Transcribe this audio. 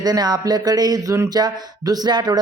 आपल्याकडेही जूनच्या दुसऱ्या आठवड्यात.